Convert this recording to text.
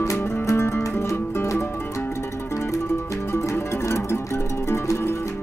(no speech)